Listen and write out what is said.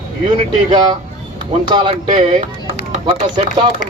యూనిటీగా ఉంచాలంటే ఒక set of.